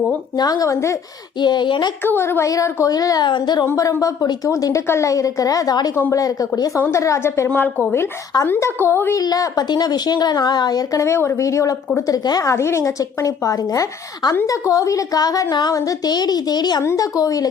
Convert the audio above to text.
நாங்கள் வந்து எனக்கு ஒரு பைரவர் கோயில் வந்து ரொம்ப ரொம்ப பிடிக்கும். திண்டுக்கல்ல இருக்கிற தாடிக்கொம்பில் இருக்கக்கூடிய சௌந்தரராஜ பெருமாள் கோவில். அந்த கோவிலில் பற்றின விஷயங்களை நான் ஏற்கனவே ஒரு வீடியோவில் கொடுத்துருக்கேன், அதையும் நீங்கள் செக் பண்ணி பாருங்கள். அந்த கோவிலுக்காக நான் வந்து தேடி தேடி அந்த கோவிலுக்கு.